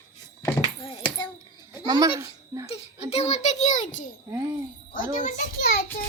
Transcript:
মামা না। এটার মধ্যে কি হয়েছে? হ্যাঁ। ওইটার মধ্যে কি আছে?